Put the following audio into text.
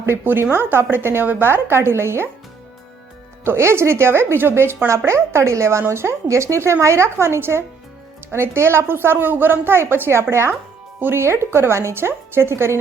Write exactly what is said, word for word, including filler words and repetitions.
આપણી પૂરીમાં. તો આપણે તેને હવે બહાર કાઢી લઈએ. તો એ જ રીતે હવે બીજો બેચ પણ આપણે તળી લેવાનો છે. ગેસની ફ્લેમ હાઈ રાખવાની છે અને તેલ આપણું સારું એવું ગરમ થાય પછી આપણે આ પૂરી એડ કરવાની છે, જેથી કરીને.